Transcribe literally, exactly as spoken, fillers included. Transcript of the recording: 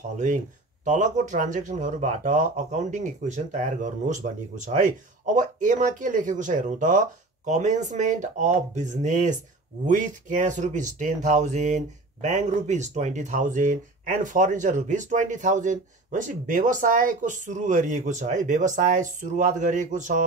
Following. तलको ट्रान्जेक्सनहरूबाट accounting equation तयार गर्नुहोस् भनिएको छ है। अब एमा के लेखेको छ हेरौँ त। Commencement of business with cash rupees ten thousand, bank rupees twenty thousand and furniture rupees twenty thousand। भनेपछि व्यवसायको सुरु गरिएको छ है, व्यवसाय सुरुवात गरिएको छ।